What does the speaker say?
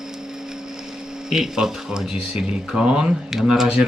I odchodzi silikon. Ja na razie